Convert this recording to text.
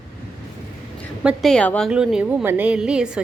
ಮತ್ತು ಯಾವಾಗಲೂ ನೀವು ಮನೆಯಲ್ಲಿ.